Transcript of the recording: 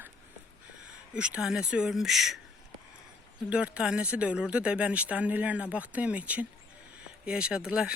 Üç tanesi ölmüş. Dört tanesi de ölürdü de ben işte annelerine baktığım için yaşadılar.